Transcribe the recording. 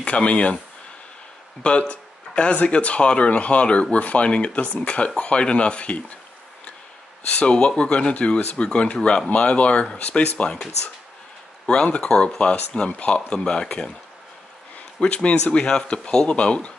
Coming in. But as it gets hotter and hotter, we're finding it doesn't cut quite enough heat. So what we're going to do is we're going to wrap Mylar space blankets around the Coroplast and then pop them back in. Which means that we have to pull them out.